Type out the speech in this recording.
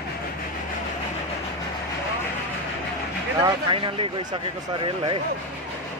Finally गइसकेको छ rail है।